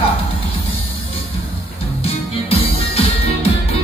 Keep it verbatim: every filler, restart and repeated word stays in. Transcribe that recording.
(no speech)